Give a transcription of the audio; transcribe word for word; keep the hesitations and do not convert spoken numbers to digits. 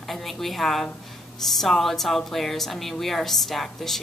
I think we have solid, solid players. I mean, we are stacked this year.